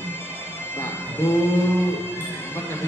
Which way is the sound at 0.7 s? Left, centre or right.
Left.